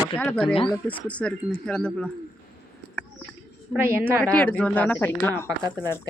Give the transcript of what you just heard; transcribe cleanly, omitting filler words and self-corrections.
போட்டுட்ருக்கேங்க. எவ்வளோ பெருசு பெருசாக இருக்குன்னு இழந்த பழம். அப்புறம் என்னடா எடுத்துட்டு வந்தோன்னா பறிக்கலாம். பக்கத்தில் இருக்க.